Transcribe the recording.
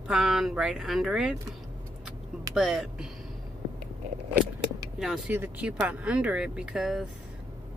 Coupon right under it, but you don't see the coupon under it because